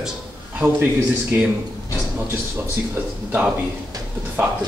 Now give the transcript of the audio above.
How big is this game, not just obviously for the derby, but the fact that